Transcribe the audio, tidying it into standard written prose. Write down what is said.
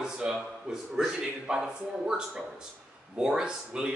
Was originated by the four Wirtz brothers, Morris, William,